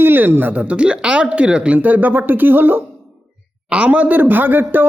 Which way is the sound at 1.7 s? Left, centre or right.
Right.